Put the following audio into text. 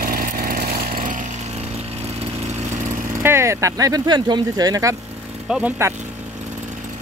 แค่ตัดให้เพื่อนๆชมเฉยๆนะครับเพราะผมตัด